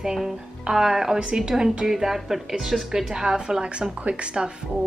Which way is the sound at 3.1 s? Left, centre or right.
Centre.